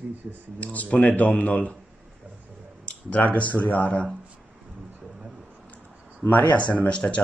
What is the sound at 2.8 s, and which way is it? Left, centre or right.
Speech, left.